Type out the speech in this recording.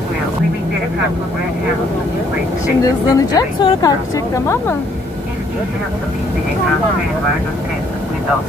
Şimdi hızlanacak, sonra kalkacak, tamam mı?